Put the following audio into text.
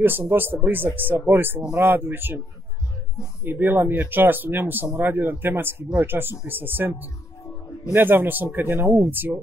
Bio sam dosta blizak sa Borislavom Radovićem i bila mi je čast, u njemu sam uradio jedan tematski broj časopisa Sent. I nedavno sam, kad je na Umci